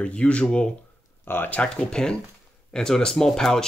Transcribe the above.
Usual tactical pen. And so in a small pouch,